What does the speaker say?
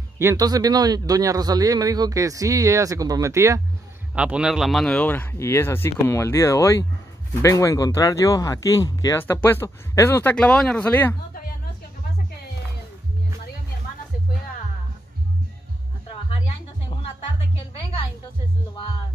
Y entonces vino doña Rosalía y me dijo que sí, ella se comprometía a poner la mano de obra. Y es así como el día de hoy vengo a encontrar yo aquí, que ya está puesto. ¿Eso no está clavado, doña Rosalía? No, todavía no, es que lo que pasa es que el marido de mi hermana se fue a trabajar ya, entonces en una tarde que él venga, entonces lo va.